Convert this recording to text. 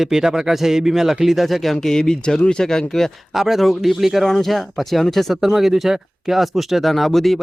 પેટા પ્રકાર છે એ બી મેં લખી લીધા છે, કેમ કે એ બી જરૂરી છે, કારણ કે આપણે થોડુંક ડીપલી કરવાનું છે. પછી અનુચ્છેદ 17માં કીધું છે કે અસ્પૃશ્યતા નાબૂદી.